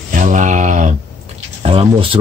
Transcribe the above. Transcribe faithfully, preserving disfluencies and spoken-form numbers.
Ela, ela mostrou.